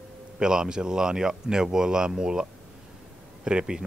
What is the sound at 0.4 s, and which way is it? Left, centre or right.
Speech, centre.